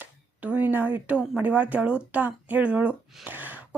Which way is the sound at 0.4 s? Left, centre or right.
Right.